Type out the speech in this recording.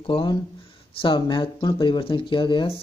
कौन सा महत्वपूर्ण परिवर्तन किया गया?